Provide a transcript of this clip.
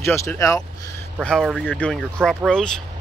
Adjust it out for however you're doing your crop rows.